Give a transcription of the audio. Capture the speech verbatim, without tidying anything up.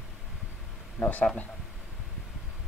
Nợ sập này.